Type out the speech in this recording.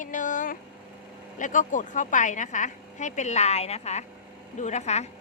ดนึง แล้วก็กดเข้าไปนะคะ ให้เป็นลายนะคะ ดูนะคะ